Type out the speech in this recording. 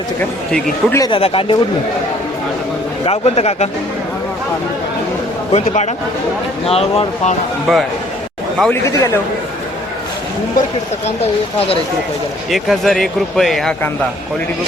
का? ठीक आहे. कुठले दादा कांदे, कुठले? गाव कोणतं काका? कोणतं पाडा? नाळवाड पाडा. बर. माऊली, किती गेले हो? उंबरखेडचा कांदा 1001 रुपये गेला. 1001 रुपये हा कांदा. क्वालिटी.